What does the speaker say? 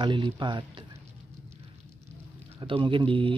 Kali lipat, atau mungkin di